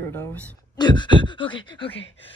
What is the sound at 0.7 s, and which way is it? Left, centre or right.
Speech, centre.